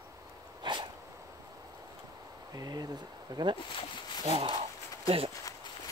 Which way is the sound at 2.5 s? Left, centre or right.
Right.